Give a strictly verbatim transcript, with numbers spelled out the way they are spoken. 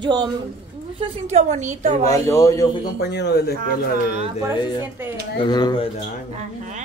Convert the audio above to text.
Yo se sintió bonito. Igual yo, yo fui compañero de la escuela de, de ella. Siente. Yo conozco desde años. Ajá.